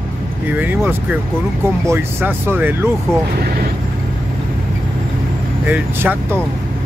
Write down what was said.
Y venimos con un convoyzazo de lujo. El Chato.